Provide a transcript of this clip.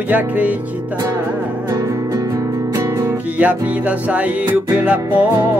De acreditar que a vida saiu pela porta.